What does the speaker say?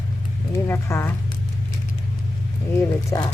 นี่นะคะ นี่เลยจ้ะ